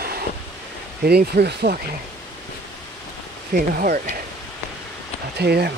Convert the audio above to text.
It ain't for the fucking faint of heart. I'll tell you that.